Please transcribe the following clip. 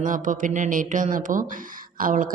അപ്പോൾ പിന്നെ എണീറ്റ് വന്നപ്പോൾ അവൾക്ക്.